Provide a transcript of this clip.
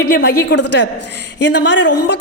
வீட்லேயே மகி கொடுத்துட்டேன். இந்த மாதிரி ரொம்ப.